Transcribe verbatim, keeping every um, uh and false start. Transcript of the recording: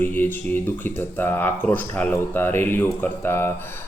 જોઈએ છીએ, દુઃખી થતા, આક્રોશ ઠાલવતા, રેલીઓ કરતા.